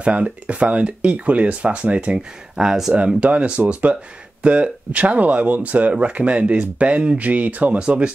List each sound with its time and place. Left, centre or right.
0.0 s speech: right
2.1 s speech: centre
3.2 s speech: right